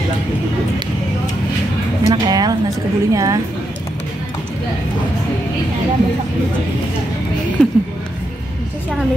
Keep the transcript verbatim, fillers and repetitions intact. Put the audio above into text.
Enak El, nasi kebulinya. Terus yang ambil.